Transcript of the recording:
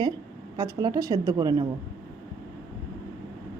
কাঁচকলাটা সেদ্ধ করে নেব।